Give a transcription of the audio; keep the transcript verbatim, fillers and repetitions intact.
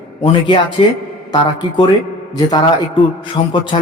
অনেকে আছে তারা কি করে যে তারা একটু সম্পদশালী।